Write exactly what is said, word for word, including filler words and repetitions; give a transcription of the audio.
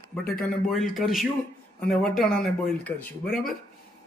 બટેકાને boil કરશું અને વટાણાને boil કરશું, બરાબર?